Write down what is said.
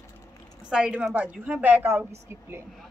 Side में बाजू है, बैक आओगी इसकी प्लेन।